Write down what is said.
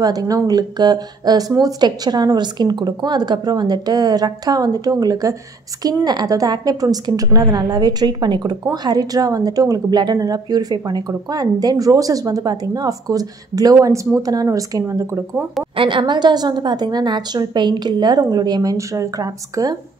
பார்த்திங்கன்னா உங்களுக்கு ஸ்மூத் டெக்ஸ்சரான ஒரு ஸ்கின் கொடுக்கும். அதுக்கப்புறம் வந்துட்டு ரக்தா வந்துட்டு உங்களுக்கு ஸ்கின், அதாவது acne prone skin இருக்குன்னா அதை நல்லாவே ட்ரீட் பண்ணி கொடுக்கும். ஹரிட்ரா வந்துட்டு உங்களுக்கு பிளட்டை நல்லா ப்யூரிஃபை பண்ணி கொடுக்கும். And then roses வந்து பார்த்திங்கன்னா of course glow and ஸ்மூத்தனான ஒரு ஸ்கின் வந்து கொடுக்கும். அண்ட் அமல்டாஸ் வந்து பார்த்திங்கன்னா natural pain killer உங்களுடைய மென்ஸ்ட்ரல் கிராப்ஸ்க்கு.